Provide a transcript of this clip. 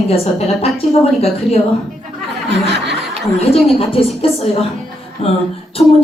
생겨서 내가 딱 찍어보니까 그래요. 회장님 같아 생겼어요. 총무님.